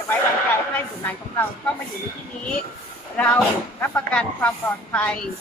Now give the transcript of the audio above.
ไว้วางใจให้บุตรหลานของเราเข้ามาอยู่ในที่นี้ เรารับประกันความปลอดภัย